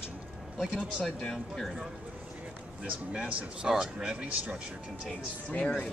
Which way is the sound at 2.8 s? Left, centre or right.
Centre.